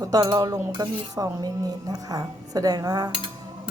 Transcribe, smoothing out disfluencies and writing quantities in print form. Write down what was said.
ตอนเราลงมันก็มีฟองนิดๆนะคะ แสดงว่า